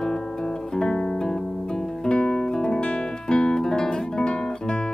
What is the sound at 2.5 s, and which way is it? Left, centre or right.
Guitar, centre.